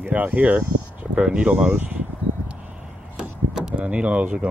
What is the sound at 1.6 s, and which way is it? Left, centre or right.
Speech, right.